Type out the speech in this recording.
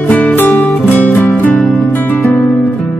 (no speech)